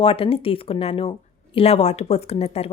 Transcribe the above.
వాటర్ని తీసుకున్నాను. ఇలా వాటర్ పోసుకున్న తర్వాత.